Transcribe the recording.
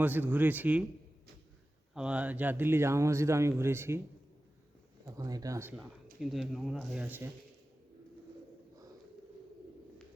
মসজিদ ঘুরেছি, আবার যা দিল্লি জামা মসজিদও আমি ঘুরেছি। এখন এটা আসলাম, কিন্তু নোংরা হয়ে আছে।